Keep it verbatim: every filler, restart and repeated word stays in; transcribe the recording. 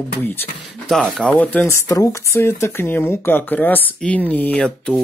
Быть. Так, а вот инструкции-то к нему как раз и нету.